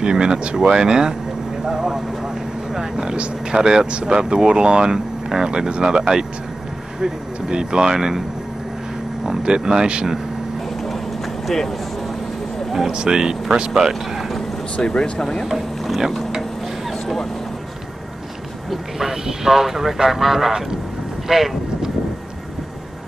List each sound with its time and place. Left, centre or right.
0.0 s speech: right
1.7 s vehicle: centre
2.7 s speech: centre
9.2 s speech: centre
11.4 s speech: centre
12.9 s speech: centre
14.8 s speech: left
15.4 s a sound: centre
18.7 s speech: centre